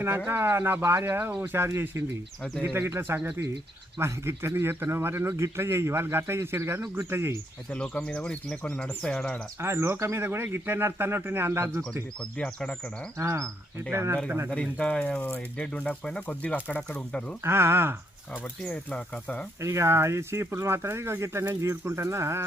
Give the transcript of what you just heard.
నాక నా భార్య హుషారు చేసింది, గిట్ల గిట్ల సంగతి మరి గిట్ల చేస్తున్నావు, మరి నువ్వు గిట్ల చెయ్యి, వాళ్ళు గట్ల చేసారు కదా నువ్వు గిట్ల చెయ్యి. అయితే లోకం మీద కూడా ఇట్లనే కొన్ని నడుస్తాయి ఆడాడ. ఆ లోకం మీద కూడా గిట్ల నడుతున్నట్టు నేను అందాజు చూస్తే. కొద్ది అక్కడక్కడ. అంటే ఇట్లే అందరు ఇంత ఎడ్డెడ్ ఉండకపోయినా కొద్దిగా అక్కడక్కడ ఉంటారు. కాబట్టి ఇట్లా కథ. ఇక ఈ చీపురు మాత్రం ఇక గిట్ల నేను చీరుకుంటున్నా.